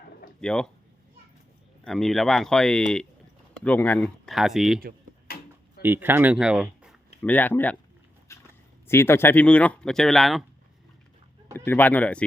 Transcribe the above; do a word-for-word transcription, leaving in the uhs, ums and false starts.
เดี๋ยว อ่ามีเวลาว่างค่อย ร่วมงานทาสี อีกครั้งหนึ่งครับผมไม่ยากไม่ยาก สีต้องใช้ฝีมือเนาะต้องใช้เวลาเนาะ เป็นวันนั่นแหละสี